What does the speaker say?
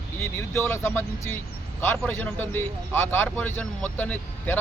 ఈ నిరుద్యోగులకు సంబంధించి కార్పొరేషన్ ఉంటుంది. ఆ కార్పొరేషన్ మొత్తాన్ని తెర